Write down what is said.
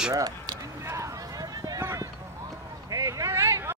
Hey, you all right?